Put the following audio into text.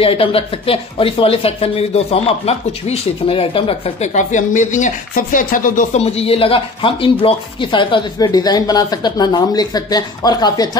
Item रख सकते हैं और इस वाले सेक्शन में भी दोस्तों हम अपना कुछ भी स्टेशनरी आइटम रख सकते हैं। काफी अमेजिंग है। सबसे अच्छा तो दोस्तों मुझे ये लगा हम इन ब्लॉक्स की सहायता से इसमें डिजाइन बना सकते हैं, अपना नाम लिख सकते हैं और काफी अच्छा।